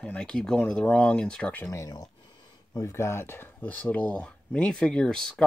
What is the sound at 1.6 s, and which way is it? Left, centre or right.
Speech, left.